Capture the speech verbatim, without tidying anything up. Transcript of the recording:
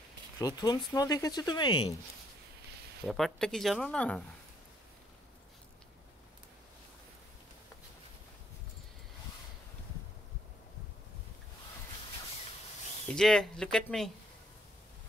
প্রথম স্নো দেখেছো তুমি? ব্যাপারটা কি জানো না? এই যে, look at me.